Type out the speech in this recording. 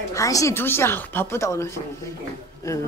1시, 2시, 아우, 바쁘다, 오늘. 응.